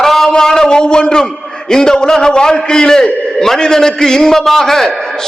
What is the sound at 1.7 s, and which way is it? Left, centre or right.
A man's voice, centre.